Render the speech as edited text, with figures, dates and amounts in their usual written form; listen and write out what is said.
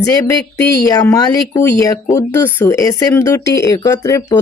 যে ব্যক্তি ইয়া মালিকু ইয়া কুদ্দুসু এসএম দুটি একত্রে